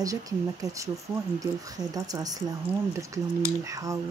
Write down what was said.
كما كتشوفوا عندي الفخيضات غسلاهم، درت لهم الملحة.